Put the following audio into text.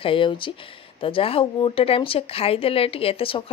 ଖାଇଯାଉଛି। ତ ଯାହା ହଉ, ଗୋଟେ ଟାଇମ୍ ସେ ଖାଇଦେଲେ ଟିକେ ଏତେ ସକାଳୁ।